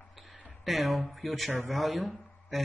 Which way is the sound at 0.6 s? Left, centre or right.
Centre.